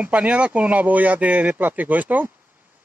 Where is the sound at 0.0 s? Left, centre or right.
Centre.